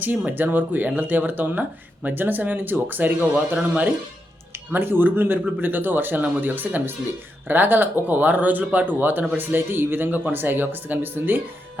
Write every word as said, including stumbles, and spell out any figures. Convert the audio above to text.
మధ్యాహ్నం వరకు ఎండల తీవ్రత ఉన్న మధ్యాహ్నం సమయం నుంచి ఒకసారిగా వాతావరణం మారి మనకి ఉరుములు, మెరుపులు, పిడుగులతో వర్షాలు నమోదు అవకాశం కనిపిస్తుంది. రాగల ఒక వారం రోజుల పాటు వాతావరణ పరిస్థితులు అయితే ఈ విధంగా కొనసాగే అవకాశం కనిపిస్తుంది.